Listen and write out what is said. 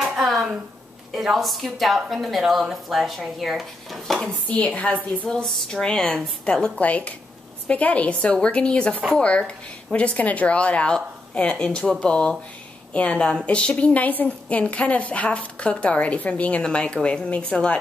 It all scooped out from the middle and the flesh right here. If you can see, it has these little strands that look like spaghetti. So we're going to use a fork. We're just going to draw it out into a bowl. And it should be nice and kind of half cooked already from being in the microwave. It makes it a lot